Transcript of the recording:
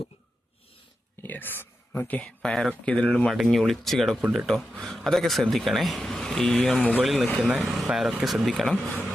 Yes, okay, പയറൊക്കെ ഇതിൽ മടങ്ങി ഒളിച്ച് കിടപ്പുണ്ട് കേട്ടോ. അതൊക്കെ ശ്രദ്ധിക്കണേ, ഈ മുകളിൽ നിൽക്കുന്ന പയറൊക്കെ ശ്രദ്ധിക്കണം.